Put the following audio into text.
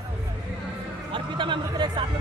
Arpita ma'am रुक एक साथ में।